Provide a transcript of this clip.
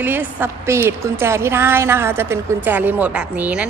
รีส์ Speed กุญแจที่ได้นะคะ จะเป็นกุญแจรีโมทแบบนี้นั่น